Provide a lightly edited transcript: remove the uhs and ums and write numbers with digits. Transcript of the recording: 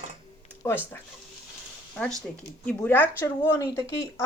Ось так. Бачите, який. І буряк червоний такий.